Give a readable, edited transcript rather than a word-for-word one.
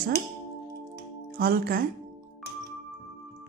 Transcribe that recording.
हल्का।